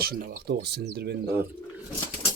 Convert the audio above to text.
Şimdi bak 9 senedir benim. Evet.